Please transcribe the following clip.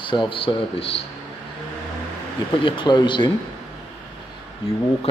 Self-service. You put your clothes in, you walk.